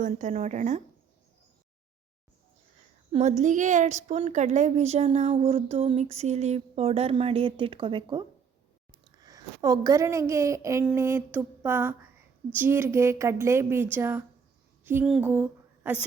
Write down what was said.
ಅಂತ ನೋಡೋಣ. ಮೊದಲಿಗೆ 2 ಸ್ಪೂನ್ ಕಡಲೆ ಬೀಜನ ಹುರಿದು ಮಿಕ್ಸಿಲಿ ಪೌಡರ್ ಮಾಡಿ ಎತ್ತಿಟ್ಕೋಬೇಕು. ಒಗ್ಗರಣೆಗೆ ಎಣ್ಣೆ, ತುಪ್ಪ, ಜೀರಿಗೆ, ಕಡಲೆ ಬೀಜ, ಹಿಂಗು, ಹಸಿರು.